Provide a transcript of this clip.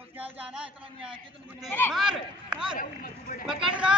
क्या जाना इतना नहीं आया कितने दिन में। मार मार पकड़।